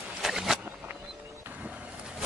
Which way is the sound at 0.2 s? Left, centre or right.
Centre.